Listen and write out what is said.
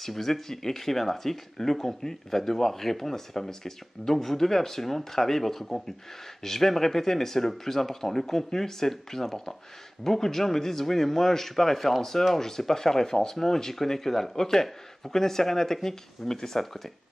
Si vous écrivez un article, le contenu va devoir répondre à ces fameuses questions. Donc, vous devez absolument travailler votre contenu. Je vais me répéter, mais c'est le plus important. Le contenu, c'est le plus important. Beaucoup de gens me disent, oui, mais moi, je ne suis pas référenceur, je ne sais pas faire le référencement, j'y connais que dalle. Ok, vous connaissez rien à la technique, vous mettez ça de côté.